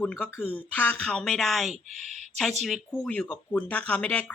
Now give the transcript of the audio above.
คุณก็คือถ้าเขาไม่ได้ ใช้ชีวิตคู่อยู่กับคุณ ถ้าเขาไม่ได้